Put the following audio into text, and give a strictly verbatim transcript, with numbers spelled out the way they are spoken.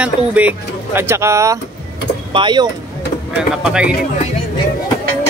Ng tubig at saka payong. Ayan, napakainit.